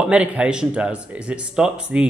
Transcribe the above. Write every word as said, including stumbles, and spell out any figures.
What medication does is it stops the